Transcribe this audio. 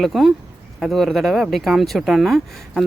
அது ஒரு தடவை அப்படி காமிச்சு விட்டோன்னா அந்த.